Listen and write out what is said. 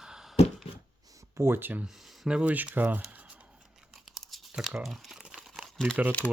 Потім невеличка така література.